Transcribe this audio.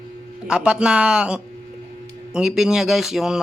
Apat na ngipin niya guys yung.